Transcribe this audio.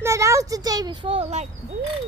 No, that was the day before. Like.